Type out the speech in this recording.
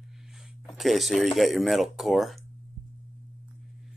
Okay, so here you got your metal core.